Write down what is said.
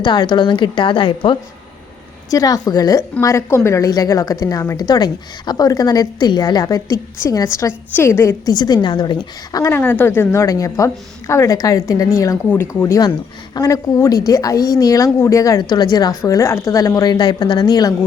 താഴത്തുള്ളതൊന്നും കിട്ടാതായപ്പോൾ ജിറാഫുകൾ മരക്കൊമ്പിലുള്ള ഇലകളൊക്കെ തിന്നാൻ വേണ്ടി തുടങ്ങി. അപ്പോൾ അവർക്ക് എന്താണ് എത്തില്ല അല്ലേ? അപ്പോൾ എത്തിച്ച് ഇങ്ങനെ സ്ട്രെച്ച് ചെയ്ത് എത്തിച്ച് തിന്നാൻ തുടങ്ങി. അങ്ങനെ അങ്ങനെ തിന്നു തുടങ്ങിയപ്പോൾ അവരുടെ കഴുത്തിന്റെ നീളം കൂടി കൂടി വന്നു. അങ്ങനെ കൂടിയിട്ട് ഈ നീളം കൂടിയ കഴുത്തുള്ള ജിറാഫുകൾ അടുത്ത തലമുറ ഉണ്ടായപ്പോൾ എന്താണ് നീളം.